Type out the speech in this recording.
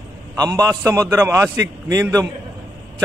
Ambasamudram Ashiq നീന്തും.